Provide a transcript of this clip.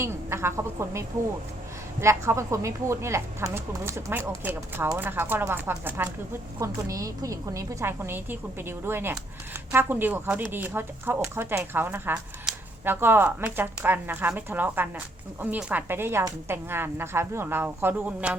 นะคะเขาเป็นคนไม่พูด และเขาเป็นคนไม่พูดนี่แหละทำให้คุณรู้สึกไม่โอเคกับเขานะคะ ก็ระวังความสัมพันธ์คือคนคนนี้ผู้หญิงคนนี้ผู้ชายคนนี้ที่คุณไปดิวด้วยเนี่ย ถ้าคุณดิวกับเขาดีๆเขาเข้าอกเข้าใจเขานะคะ แล้วก็ไม่จัดกันนะคะ ไม่ทะเลาะกันนะมีโอกาสไปได้ยาวถึงแต่งงานนะคะเรื่องของเราขอดูแนว